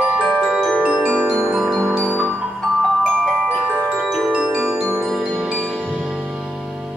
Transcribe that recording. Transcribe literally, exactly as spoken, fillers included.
(no speech)